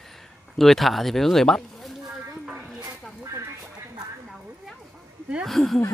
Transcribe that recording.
Người thả thì phải có người bắt.